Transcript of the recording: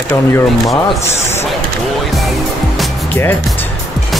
On your marks, get.